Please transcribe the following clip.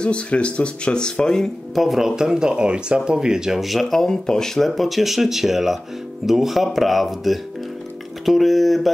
Jezus Chrystus przed swoim powrotem do Ojca powiedział, że On pośle Pocieszyciela, Ducha Prawdy, który